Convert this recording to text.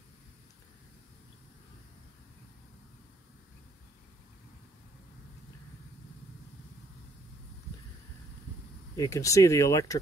You can see the electric